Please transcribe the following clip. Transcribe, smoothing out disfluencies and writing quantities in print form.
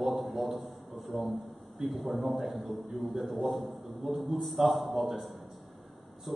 Lot of from people who are not technical. You will get a lot of good stuff about estimates. So.